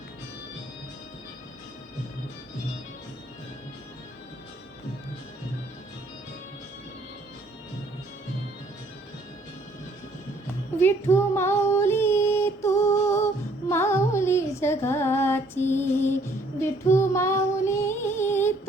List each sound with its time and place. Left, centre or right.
10.8 s child singing: centre